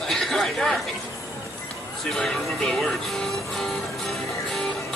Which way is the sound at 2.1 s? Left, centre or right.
Centre.